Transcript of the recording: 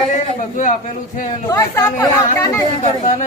બધું આપેલું છે એ લોકો. તોય સાહેબ કરતા નહીં. કરતા.